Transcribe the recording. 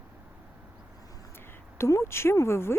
Тому чим ви